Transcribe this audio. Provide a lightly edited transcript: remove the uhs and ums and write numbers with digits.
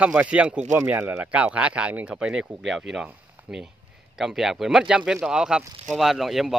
คำว่าเสี่ยงคุกบ่แม่นแล้วล่ะ ก้าวขาข้างหนึ่งเข้าไปในคุกแล้วพี่น้อง นี่ กำแพงเพิ่นมันจำเป็นต้องเอาครับ เพราะว่าน้องเอ็มบอ